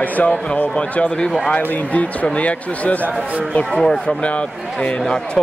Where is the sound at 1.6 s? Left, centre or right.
Left.